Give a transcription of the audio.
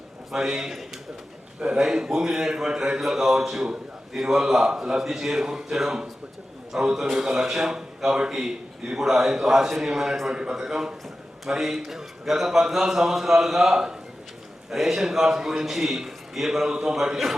మరి భూమి లేనటువంటి రైతులకు కావచ్చు, దీనివల్ల లబ్ధి చేకూర్చడం ప్రభుత్వం యొక్క లక్ష్యం. కాబట్టి ఇది కూడా ఎంతో ఆశనీయమైనటువంటి పథకం. మరి గత 14 సంవత్సరాలుగా రేషన్ కార్డ్స్ గురించి ఏ ప్రభుత్వం పట్టించుకో.